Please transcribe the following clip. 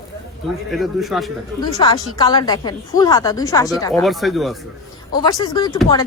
এটা 280 টাকা। 280। কালার দেখেন, ফুল হাতা, 280 টাকা। ওভার সাইজও আছে। ওভারসাইজ গুলো একটু পরে।